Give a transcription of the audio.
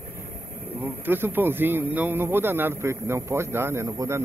Eu trouxe um pãozinho, não vou dar nada pra ele, não pode dar, né? Não vou dar.